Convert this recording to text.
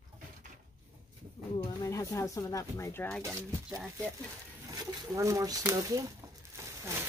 Ooh, I might have to have some of that for my dragon jacket. One more smoky.